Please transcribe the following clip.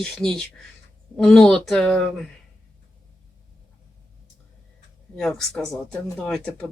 Їхній, ну от, як сказати, ну давайте.